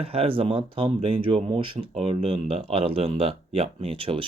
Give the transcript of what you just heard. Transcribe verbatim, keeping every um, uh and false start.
Her zaman tam range of motion ağırlığında, aralığında yapmaya çalışın.